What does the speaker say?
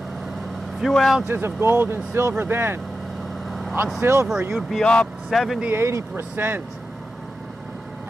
Few ounces of gold and silver then. On silver, you'd be up 70, 80%.